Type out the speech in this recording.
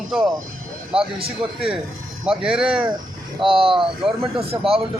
మాకు విసుగొత్తి మాకు ఏరే గవర్నమెంట్ వస్తే బాగుంటుంది.